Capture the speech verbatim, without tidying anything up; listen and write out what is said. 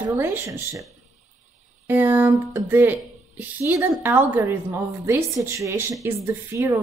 relationship. And the hidden algorithm of this situation is the fear of